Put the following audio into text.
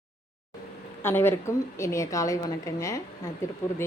அனைவருக்கும் இனிய காலை வணக்கங்க. நான் திருப்பூர்.